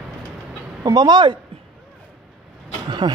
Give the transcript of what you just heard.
Bamai.